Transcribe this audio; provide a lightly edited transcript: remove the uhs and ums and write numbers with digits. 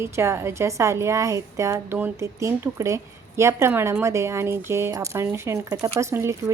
ज्या साली आहेत त्या 2 ते 3 तुकडे या प्रमाणामध्ये आणि जे आपण शेणखतापासून लिक्विड.